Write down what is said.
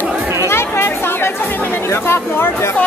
Can I grab soundbites from him and then he can talk more? Just so